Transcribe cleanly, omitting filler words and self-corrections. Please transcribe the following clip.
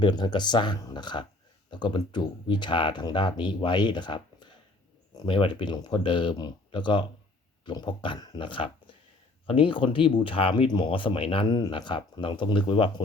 เดิมท่านก็สร้างนะครับ แล้วก็บรรจุวิชาทางด้านนี้ไว้นะครับ ไม่ว่าจะเป็นหลวงพ่อเดิมแล้วก็ หลวงพ่อกันนะครับ คราวนี้คนที่บูชามีดหมอสมัยนั้นนะครับเราต้องนึกไว้ว่าคน